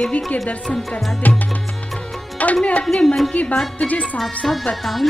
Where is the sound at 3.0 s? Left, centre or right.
Centre.